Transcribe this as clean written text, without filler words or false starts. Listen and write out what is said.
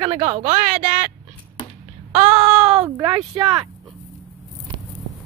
Gonna go. Go ahead, Dad. Oh, nice shot.